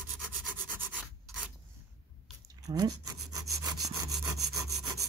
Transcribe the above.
All right.